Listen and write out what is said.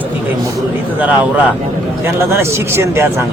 ती काही मगरुरी तर जरा आवरा, त्यांना जरा शिक्षण द्या चांगलं.